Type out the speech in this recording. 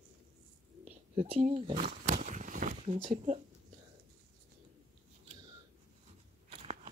The TV guy. You can say.